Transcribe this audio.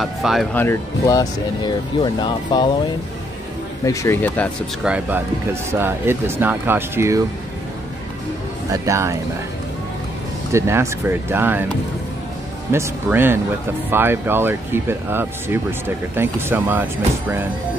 500 plus in here. If you are not following, make sure you hit that subscribe button because it does not cost you a dime. Didn't ask for a dime. Miss Bryn with the $5 Keep It Up super sticker. Thank you so much, Miss Bryn.